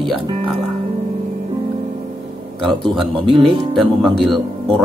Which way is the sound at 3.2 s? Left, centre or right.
Centre.